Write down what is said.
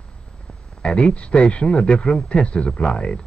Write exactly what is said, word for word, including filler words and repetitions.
At each station, a different test is applied.